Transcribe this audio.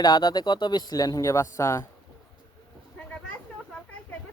আদাতে কত বেচছিলেন হিঙ্গে বাচ্চা?